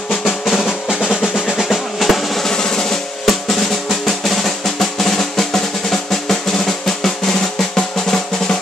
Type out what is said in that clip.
There we go.